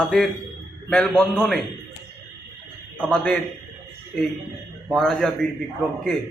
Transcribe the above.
তাদের মেলবন্ধনে আমাদের এই মহারাজা বীর বিক্রমকে।